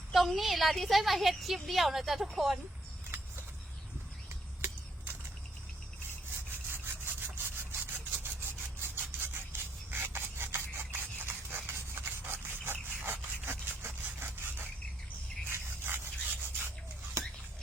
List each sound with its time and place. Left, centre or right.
0.1 s a woman's voice: centre
6.7 s sawing: right
9.9 s filing: right
15.4 s rub: right
17.2 s a sound: right